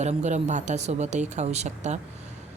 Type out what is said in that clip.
गरम गरम भातासोबतही खाऊ शकता.